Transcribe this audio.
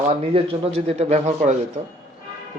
আমার নিজের জন্য যদি এটা ব্যবহার করা যেত।